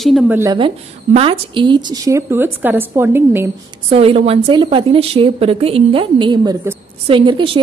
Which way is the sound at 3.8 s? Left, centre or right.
Right.